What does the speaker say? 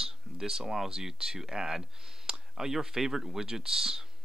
This allows you to add your favorite widgets.